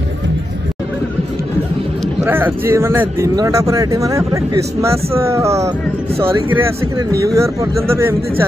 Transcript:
ପୁରା ଆଜି ମାନେ ଦିନଟା ପୁରା ଏଠି ମାନେ ପୁରା ଖ୍ରୀଷ୍ଟମାସ ସରିକିରି ଆସିକିରି ନ୍ୟୁ ଇୟର ପର୍ଯ୍ୟନ୍ତ ବି ଏମିତି।